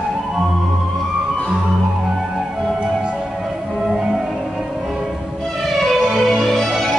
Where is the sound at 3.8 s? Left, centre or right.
Centre.